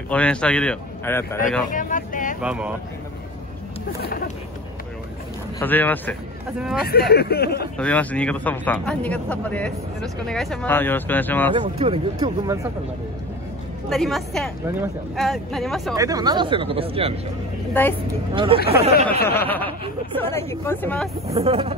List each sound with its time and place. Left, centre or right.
0.1 s speech: centre
1.7 s speech: left
2.4 s speech: centre
4.0 s speech: left
5.6 s speech: centre
6.9 s speech: left
7.7 s speech: centre
11.5 s speech: centre
13.8 s speech: centre
15.9 s speech: centre
18.3 s speech: centre
18.6 s speech: left
19.2 s speech: centre
21.3 s speech: right